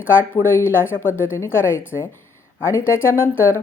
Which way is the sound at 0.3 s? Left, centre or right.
Left.